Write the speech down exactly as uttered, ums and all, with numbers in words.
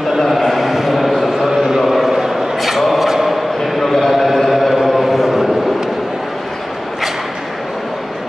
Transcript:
Tatami, cintura rossa, Sori Centro Karate San.